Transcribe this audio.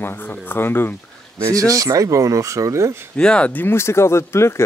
Maar gewoon doen. Nee, het is een snijboon of zo dit? Ja, die moest ik altijd plukken.